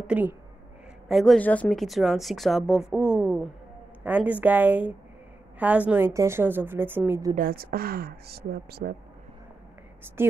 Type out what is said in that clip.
3. My goal is just make it to round 6 or above. Ooh, and this guy has no intentions of letting me do that. Ah, snap, snap. Still.